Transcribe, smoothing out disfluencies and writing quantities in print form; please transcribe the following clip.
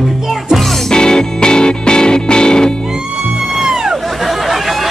Four times.